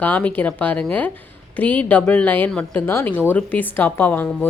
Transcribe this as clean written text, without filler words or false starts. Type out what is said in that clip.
காமிக்கிற பாருங்கள். 399 மட்டும்தான் நீங்கள் ஒரு பீஸ் டாப்பாக வாங்கும்போது.